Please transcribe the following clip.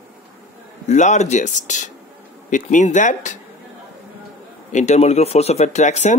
largest. It means that intermolecular force of attraction